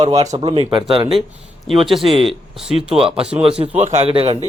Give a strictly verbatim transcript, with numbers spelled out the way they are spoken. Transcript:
వాట్సాప్లో మీకు పెడతారండి. ఇవి వచ్చేసి సీతువ, పశ్చిమ గల సీతువ కాకిడేగ అండి.